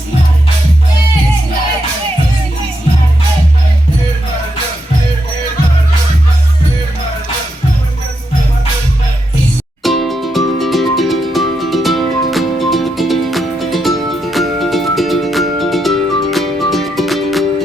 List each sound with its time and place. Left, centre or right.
9.8 s music: centre